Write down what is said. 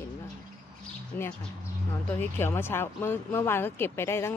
เห็นป่ะ เนี่ยค่ะหนอนตัวที่เขียวเมื่อเช้าเมื่อวานก็เก็บไปได้ตั้ง